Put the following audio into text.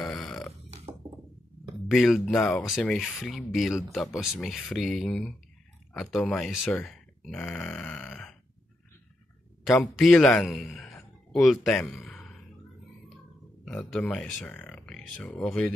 Build na ako kasi may free build tapos may free atomizer na Kampilan Ultem atomizer. Okay, so okay.